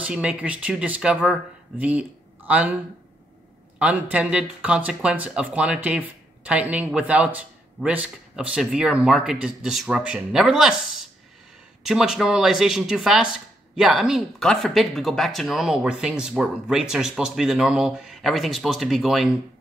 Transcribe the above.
Policymakers to discover the unintended consequence of quantitative tightening without risk of severe market disruption. Nevertheless, too much normalization too fast. Yeah, I mean, God forbid we go back to normal where rates are supposed to be the normal, everything's supposed to be going.